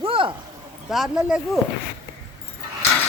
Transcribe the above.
దారిలో లేగు.